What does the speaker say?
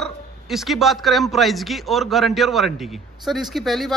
इसकी बात करें हम प्राइस की और गारंटी और वारंटी की। सर इसकी पहली बात।